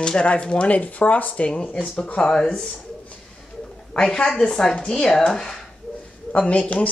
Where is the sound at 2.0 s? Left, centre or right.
Left.